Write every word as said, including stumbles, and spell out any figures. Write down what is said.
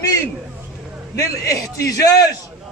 للاحتجاج.